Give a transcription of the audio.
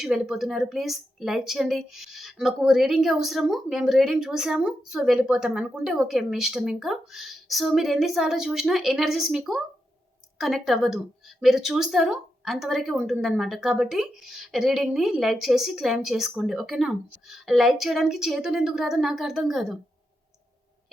వెళ్ళిపోతున్నారు. Please like చేయండి. మాకు రీడింగే అవసరము, మేము రీడింగ్ చూసాము, సో వెళ్ళిపోతాం అనుకుంటే ఓకే, మీ ఇష్టం ఇంకా. సో మీరు ఎన్నిసార్లు చూసినా ఎనర్జీస్ మీకు కనెక్ట్ అవ్వదు. మీరు చూస్తారు, అంతవరకే ఉంటుందన్నమాట. కాబట్టి రీడింగ్ని లైక్ చేసి క్లెయిమ్ చేసుకోండి, ఓకేనా? లైక్ చేయడానికి చేతులు ఎందుకు రాదో నాకు అర్థం కాదు.